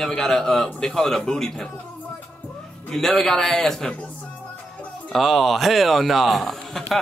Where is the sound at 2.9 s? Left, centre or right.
Centre.